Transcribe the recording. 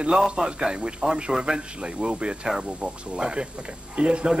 In last night's game, which I'm sure eventually will be a terrible Vauxhall ad. Okay. Yes, no.